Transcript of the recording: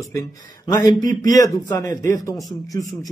པིན། ང་MPP ཡ་འདུག་ཙ་ནེ་དེ་30,000 30